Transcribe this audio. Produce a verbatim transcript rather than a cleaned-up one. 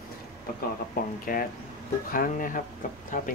ประกอบกับปล่องแก๊สทุกครั้งนะครับกับถ้าเป็น